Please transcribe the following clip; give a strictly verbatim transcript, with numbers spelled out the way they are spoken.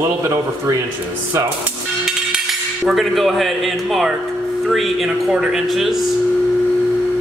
Little bit over three inches. So we're gonna go ahead and mark three and a quarter inches.